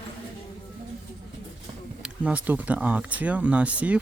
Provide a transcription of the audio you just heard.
Наступна акція на Сіф.